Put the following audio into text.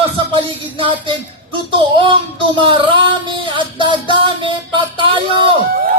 Sa paligid natin, totoong dumarami at dadami pa tayo.